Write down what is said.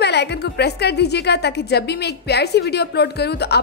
Bell icon को press कर दीजिएगा ताकि जब भी मैं एक प्यारी सी वीडियो अपलोड करूँ तो आप।